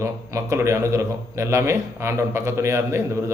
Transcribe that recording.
மக்களுடைய அனுகிரகம் எல்லாமே ஆண்டவன் பக்கத்துணையாக இருந்து இந்த விருதை.